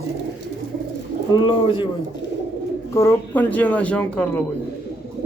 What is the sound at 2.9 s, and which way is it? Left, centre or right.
Speech, centre.